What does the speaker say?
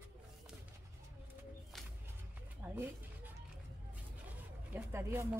Ahí ya estaríamos.